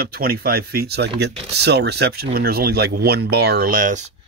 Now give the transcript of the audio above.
Up 25 feet so I can get cell reception when there's only like one bar or less.